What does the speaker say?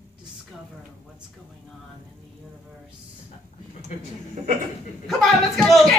Discover what's going on in the universe. Come on, let's go.